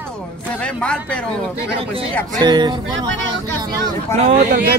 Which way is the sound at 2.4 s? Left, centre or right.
Centre.